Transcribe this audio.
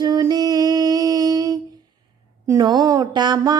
నోట.